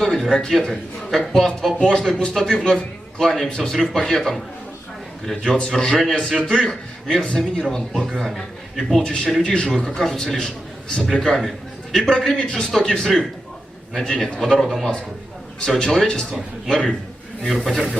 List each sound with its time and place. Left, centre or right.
0.0 s speech: centre
3.2 s a man's voice: centre
7.9 s a man's voice: centre
9.4 s speech: centre
11.3 s a sound: centre
11.9 s a man's voice: centre